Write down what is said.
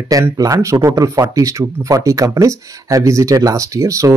10 plants. So total 40 companies have visited last year. So